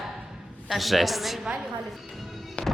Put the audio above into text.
Жесть.